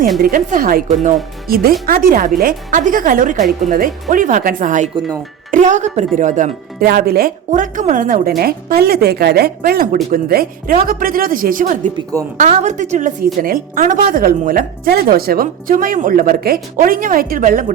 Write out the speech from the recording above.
നിയന്ത്രിക്കാൻ സഹായിക്കുന്നു. ഇത് അതിരാവിലെ അധിക കലോറി കഴിക്കുന്നത് ഒഴിവാക്കാൻ സഹായിക്കുന്നു. രോഗപ്രതിരോധം. രാവിലെ ഉറക്കമുണർന്ന ഉടനെ പല്ല് തേക്കാതെ വെള്ളം കുടിക്കുന്നത് രോഗപ്രതിരോധ ശേഷി വർദ്ധിപ്പിക്കും. ആവർത്തിച്ചുള്ള സീസണിൽ അണുബാധകൾ മൂലം ജലദോഷവും ചുമയും ഉള്ളവർക്ക് ഒഴിഞ്ഞ വയറ്റിൽ വെള്ളം.